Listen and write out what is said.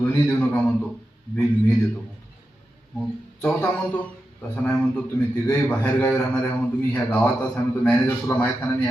दोन्ही देऊ नका म्हणतो, बिल मी देतो म्हणतो. मग चौथा म्हणतो, तसं नाही म्हणतो, तुम्ही तिघही बाहेर गावी राहणारे आहे म्हणतो, मी ह्या गावातच आहे म्हणतो, मॅनेजर तुला माहीत आहे ना मी.